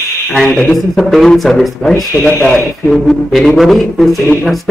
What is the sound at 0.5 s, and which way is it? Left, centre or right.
Speech, centre.